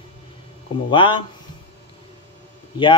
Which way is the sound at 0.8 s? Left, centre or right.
Centre.